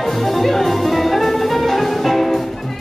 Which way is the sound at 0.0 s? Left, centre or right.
Centre.